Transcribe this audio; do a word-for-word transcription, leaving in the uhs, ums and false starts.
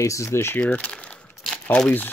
Cases this year. Always.